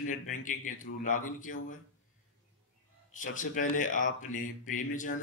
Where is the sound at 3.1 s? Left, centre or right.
Left.